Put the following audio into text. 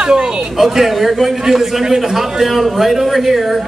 Okay, we are going to do this. I'm going to hop down right over here.